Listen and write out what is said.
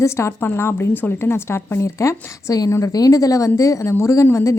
Start பண்ணலாம் அப்படின்னு சொல்லிட்டு நான் ஸ்டார்ட் பண்ணியிருக்கேன். ஸோ என்னோடய வேண்டுதலை வந்து அந்த முருகன் வந்து.